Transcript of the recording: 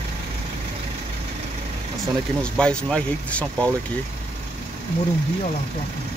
Passando aqui nos bairros mais ricos de São Paulo aqui. Morumbi, olha lá.